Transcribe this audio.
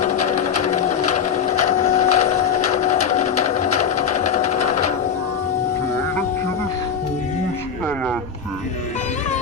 জলটা কিন্তু সবুজ কালার।